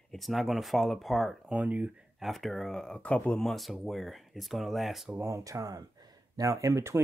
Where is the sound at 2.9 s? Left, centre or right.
Left.